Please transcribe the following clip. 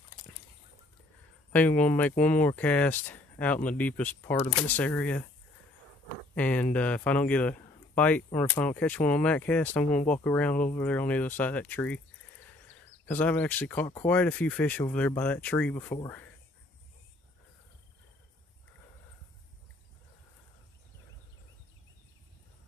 I think I'm going to make one more cast out in the deepest part of this area. And if I don't get a bite or if I don't catch one on that cast, I'm going to walk around over there on the other side of that tree. Because I've actually caught quite a few fish over there by that tree before.